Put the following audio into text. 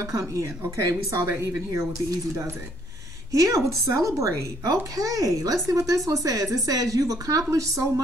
Come in. Okay, we saw that even here with the Easy Does It. Here with Celebrate. Okay, let's see what this one says. It says you've accomplished so much.